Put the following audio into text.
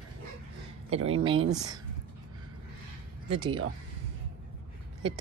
It remains the deal. It